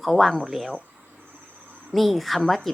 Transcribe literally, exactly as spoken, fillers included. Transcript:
เขาวางหมดแล้ว นี่คำว่าจิต